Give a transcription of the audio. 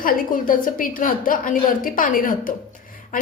खाली कुलथाचं पीठ राहतं आणि वरती पाणी राहतं. आणि